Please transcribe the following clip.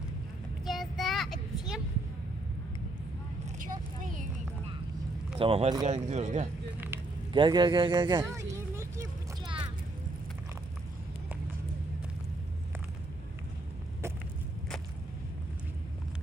Biraz daha açayım. Çok beğenirler. Tamam hadi gel gidiyoruz gel. Gel gel gel gel gel. Yemek yapacağım.